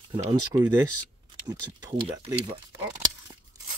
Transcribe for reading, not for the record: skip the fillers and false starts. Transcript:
I'm going to unscrew this. I need to pull that lever up.